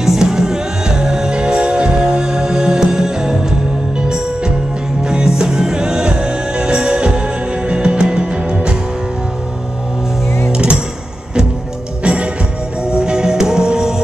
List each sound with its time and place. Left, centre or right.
0.0 s music: centre
5.0 s music: centre
10.5 s music: centre
12.0 s music: right